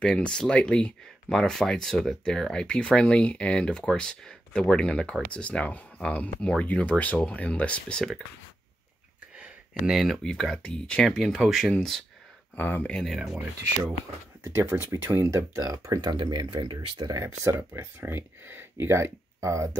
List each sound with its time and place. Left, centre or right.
0.0 s speech: centre
9.8 s speech: centre
12.5 s speech: left
12.9 s speech: centre
14.4 s speech: right
15.6 s speech: right
17.2 s speech: right